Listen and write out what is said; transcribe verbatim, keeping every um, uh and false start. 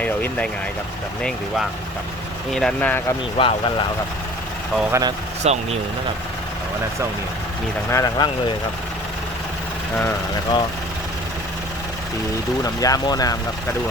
เราอินได้ง่ายครับตำแหน่งที่ว่างครับนี่ด้านหน้าก็มีว่าวกันแล้วครับ ต่อขนาดสองนิ้วนะครับต่อขนาดสองนิ้วมีทางหน้าทางล่างเลยครับ อ่าแล้วก็ ที่ดูน้ำยาหม้อน้ำครับกระดู